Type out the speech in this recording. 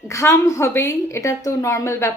ঘাম হবেই, এটা তো নর্মাল ব্যাপার।